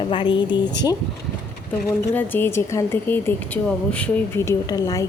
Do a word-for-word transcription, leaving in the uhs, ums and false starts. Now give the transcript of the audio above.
বাড়িয়ে দিয়েছি। তো বন্ধুরা, যে যেখান থেকেই দেখছো অবশ্যই ভিডিওটা লাইক।